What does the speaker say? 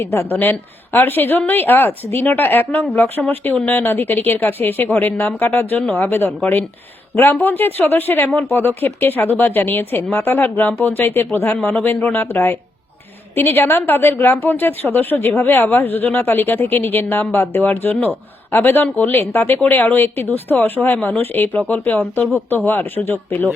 সিদ্ধান্ত নেন। আর সেজন্যই আজ দিনহাটা ১ নং ব্লক সমষ্টি উন্নয়ন আধিকারিকের কাছে এসে ঘরের নাম কাটার জন্য আবেদন করেন। গ্রাম পঞ্চায়েত সদস্যের এমন পদক্ষেপকে সাধুবাদ জানিয়েছেন মাতালহাট গ্রাম পঞ্চায়েতের প্রধান মানবেন্দ্রনাথ রায়। তিনি জানান, তাদের গ্রাম পঞ্চায়েত সদস্য যেভাবে আবাস যোজনা তালিকা থেকে নিজের নাম বাদ দেওয়ার জন্য আবেদন করলেন, তাতে করে আরও একটি দুস্থ অসহায় মানুষ এই প্রকল্পে অন্তর্ভুক্ত হওয়ার সুযোগ পেল।